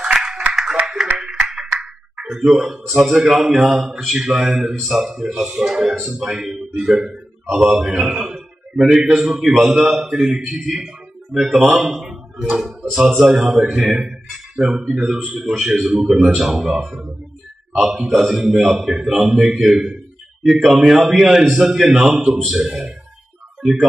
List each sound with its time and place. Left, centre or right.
0.0 s a sound: centre
1.2 s music: centre
1.7 s ping: centre
2.3 s a man's voice: centre
3.3 s a man's voice: centre
9.2 s a man's voice: centre
11.3 s a man's voice: centre
11.8 s a sound: centre
12.5 s a man's voice: centre
14.0 s a sound: centre
14.9 s a man's voice: centre